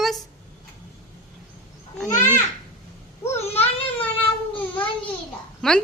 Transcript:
બસ. અને હું મને મનાવું મંદિર.